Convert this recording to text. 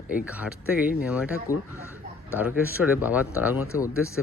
এই ঘাট থেকেই নিমাই ঠাকুর তারকেশ্বরে বাবা তারকনাথের উদ্দেশ্যে